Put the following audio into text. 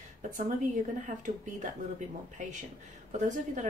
But some of you, you're going to have to be that little bit more patient. For those of you that